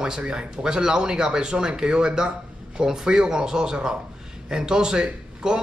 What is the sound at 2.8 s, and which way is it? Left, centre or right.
A man's voice, centre.